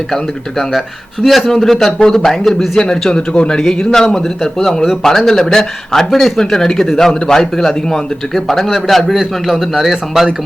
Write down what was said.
கலந்துக்கிட்டு இருக்காங்க. ஸ்ருதிஹாசன் வந்துட்டு தற்போது பயங்கர பிஸியாக நடிச்சு வந்துட்டு இருக்க ஒரு நடிகை. இருந்தாலும் வந்துட்டு தற்போது அவங்களுக்கு படங்களை விட அட்வர்டைஸ்மெண்ட்ல நடிக்கிறதுக்கு தான் வந்துட்டு வாய்ப்புகள் அதிகமாக வந்துட்டு இருக்கு. படங்களை விட அட்வர்டைஸ்மெண்ட்ல வந்து நிறைய சம்பாதிக்க.